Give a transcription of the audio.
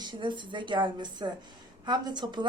Kişinin size gelmesi hem de tapınak.